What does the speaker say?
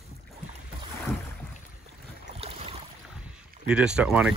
You just don't want to